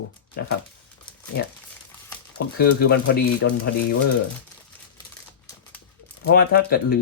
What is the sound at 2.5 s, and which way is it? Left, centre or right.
Speech, left.